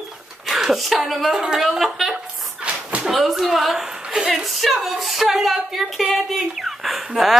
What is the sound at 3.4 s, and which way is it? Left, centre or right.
A woman's voice, centre.